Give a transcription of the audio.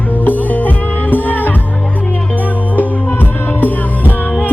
แต่เมื่อหลังเปรียบดัง